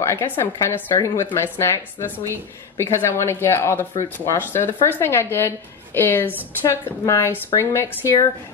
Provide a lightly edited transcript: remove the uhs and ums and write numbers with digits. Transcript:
I guess I'm kind of starting with my snacks this week because I want to get all the fruits washed. So the first thing I did is took my spring mix here.